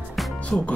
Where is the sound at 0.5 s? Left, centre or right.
Centre.